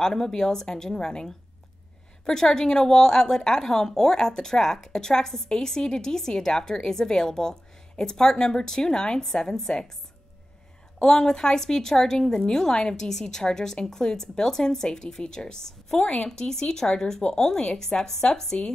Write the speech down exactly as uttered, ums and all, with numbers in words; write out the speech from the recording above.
Automobile's engine running. For charging at a wall outlet at home or at the track, a Traxxas A C to D C adapter is available. It's part number two nine seven six. Along with high-speed charging, the new line of D C chargers includes built-in safety features. four amp D C chargers will only accept sub-C,